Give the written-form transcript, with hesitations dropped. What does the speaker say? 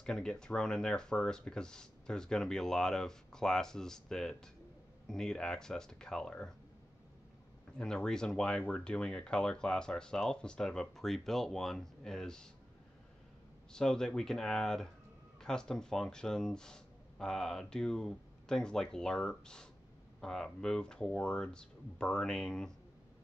Going to get thrown in there first because there's going to be a lot of classes that need access to color. And the reason why we're doing a color class ourselves instead of a pre-built one is so that we can add custom functions, do things like lerps, move towards, burning.